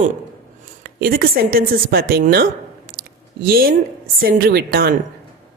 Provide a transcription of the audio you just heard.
இதுக்கு சென்டென்சஸ் பார்த்தீங்கன்னா, ஏன் சென்று விட்டான்?